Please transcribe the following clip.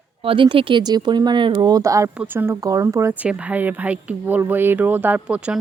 কদিন থেকে যে পরিমাণে রোদ আর প্রচণ্ড গরম পড়েছে, ভাই রে ভাই কি বলবো, এই রোদ আর প্রচণ্ড।